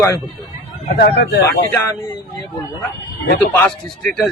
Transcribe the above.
আমি বলতে পারবো। আচ্ছা, বাকিটা আমি নিয়ে বলবো না, যেহেতু পাস্ট হিস্ট্রিটা।